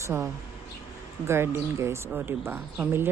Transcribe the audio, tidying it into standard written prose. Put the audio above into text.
Sa garden, guys. O, di ba? Familiar.